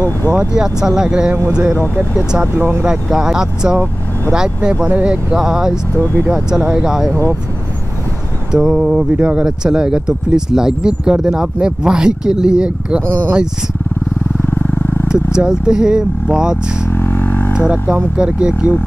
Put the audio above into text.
बहुत ही अच्छा लग रहा है मुझे रॉकेट के साथ लॉन्ग राइड का। आप सब राइड में बने रहे गाइस। तो वीडियो अच्छा लगेगा I hope. तो वीडियो अगर अच्छा लगेगा तो प्लीज़ लाइक भी कर देना अपने भाई के लिए गाइस। तो चलते हैं बात थोड़ा कम करके, क्यों।